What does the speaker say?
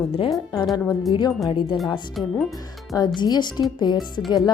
ಅಂದರೆ, ನಾನು ಒಂದು ವಿಡಿಯೋ ಮಾಡಿದ್ದೆ last time, GST ಪೇಯರ್ಸ್ಗೆಲ್ಲ.